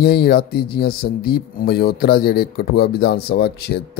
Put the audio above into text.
इ'यां ही रातीं जि'यां संदीप मजोत्रा जेह्ड़े कठुआ विधान सभा क्षेत्र।